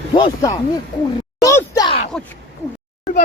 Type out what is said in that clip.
Zostaw! Nie kurwa. Zostaw! Chodź kurwa.